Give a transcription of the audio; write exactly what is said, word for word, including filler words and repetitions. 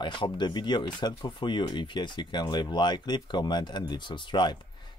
I hope the video is helpful for you. If yes, you can leave like, leave comment and leave subscribe.